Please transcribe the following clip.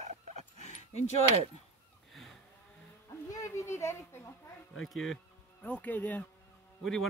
Enjoy it. I'm here if you need anything, okay? Thank you. Okay then. What do you want?